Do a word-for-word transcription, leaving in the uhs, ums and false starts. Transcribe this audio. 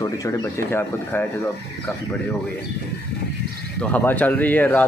छोटे छोटे बच्चे थे, आपको दिखाए थे, तो अब काफ़ी बड़े हो गए हैं। तो हवा चल रही है रात।